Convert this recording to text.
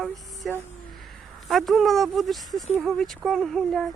А думала, будеш зі сніговичком гуляти.